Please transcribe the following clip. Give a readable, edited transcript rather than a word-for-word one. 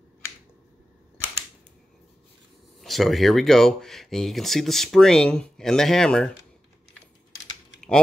So here we go. And you can see the spring and the hammer.